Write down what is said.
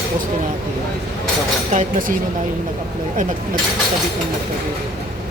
Poste natin. Kahit na sino na yung nag-apply, ay nagkabit ng nagkabit.